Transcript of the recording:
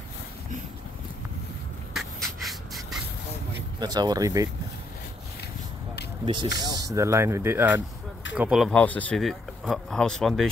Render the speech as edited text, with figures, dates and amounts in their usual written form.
That's our rebate. This is the line with the couple of houses with the house foundation.